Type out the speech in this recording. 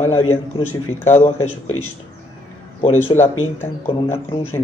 Habían crucificado a Jesucristo. Por eso la pintan con una cruz en